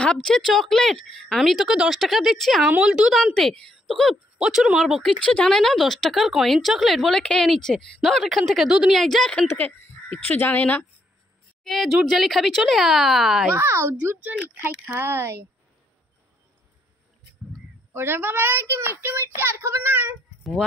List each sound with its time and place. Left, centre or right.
0.0 s a woman's voice: centre
2.8 s speech: centre
3.3 s a woman's voice: centre
4.4 s speech: centre
5.2 s speech: centre
5.5 s a woman's voice: centre
9.6 s speech: left
11.6 s speech: centre
13.6 s speech: right
15.0 s speech: right
17.9 s speech: right